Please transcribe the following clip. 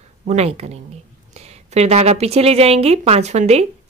बुनाई करेंगे। फिर धागा पीछे ले जाएंगे, 5 फंदे।